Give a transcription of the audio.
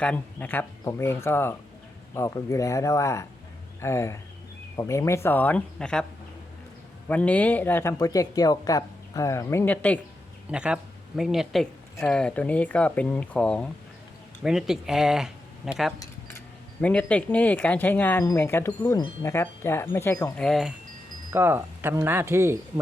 กันนะครับ ผมเองก็ บอกอยู่แล้วนะว่า ผมเองไม่สอนนะครับ วันนี้เราทำโปรเจกต์เกี่ยวกับMagnetic นะครับ Magnetic ตัวนี้ก็เป็นของ Magnetic Air นะครับ Magnetic นี่การใช้งานเหมือนกันทุกรุ่นนะครับ จะไม่ใช่ของ Air ก็ทำหน้าที่เหมือน